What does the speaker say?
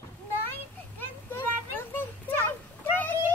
9, 10, 11, 12, 13.